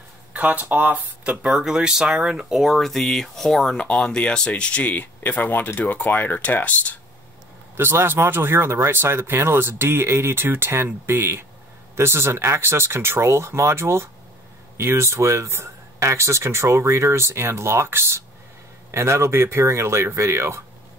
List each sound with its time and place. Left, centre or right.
0.3 s speech: right
1.6 s speech: centre
3.8 s speech: centre
7.7 s speech: right